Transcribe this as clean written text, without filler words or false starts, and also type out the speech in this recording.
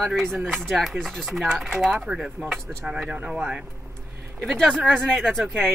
Odd reason this deck is just not cooperative most of the time. I don't know why. If it doesn't resonate, that's okay.